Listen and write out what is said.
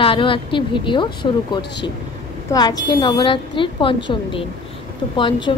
আরও একটি ভিডিও শুরু করছি। তো আজকে নবরাত্রির পঞ্চম দিন। তো পঞ্চম